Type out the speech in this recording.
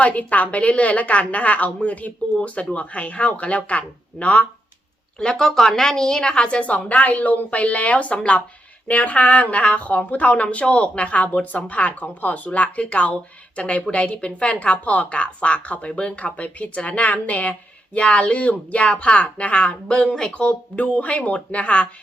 อยติดตามไปเรื่อยๆแล้วกันนะคะ เอามือที่ปูสะดวกให้เฮ้ากันแล้วกันเนาะ แล้วก็ก่อนหน้านี้นะคะเจนสองได้ลงไปแล้วสำหรับแนวทางนะคะ ของผู้เฒ่านำโชคนะคะ บทสัมภาษณ์ของพ่อสุระคือเกาจังใดผู้ใดที่เป็นแฟนครับพ่อกะฝากเข้าไปเบิ้งเข้าไปพิจารณาแน่อย่าลืมอย่าพลาดนะคะ เบิ้งให้ครบดูให้หมดนะคะ